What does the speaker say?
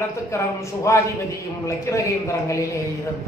கிரகம் சுகாதிபதியும் லக்கிரகேந்திரங்களிலே இருந்தால்.